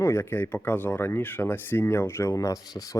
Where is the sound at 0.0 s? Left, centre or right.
Left.